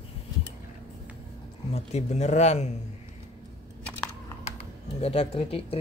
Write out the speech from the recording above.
Mati beneran. Nggak ada kritik.